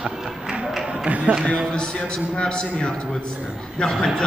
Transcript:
Usually offers, you have some perhaps see me afterwards. No, I don't.